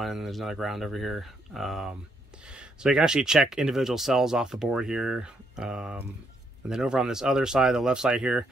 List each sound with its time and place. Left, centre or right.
0.0 s speech: centre